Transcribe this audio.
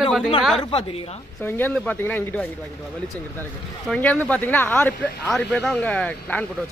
பார்த்தீங்கன்னா கருப்பா தெரியுறான். ஸோ இங்கேருந்து பார்த்தீங்கன்னா இங்கிட்டு வா, இங்கிட்டு வா, இங்கிட்டு வா, வெளிச்சம் இங்கிட்டு தான் இருக்குது. ஸோ இங்கேருந்து பார்த்தீங்கன்னா 6 பேர் தான் அங்கே பிளான் போட்டு.